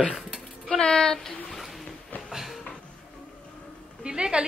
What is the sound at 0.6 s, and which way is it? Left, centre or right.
Speech, left.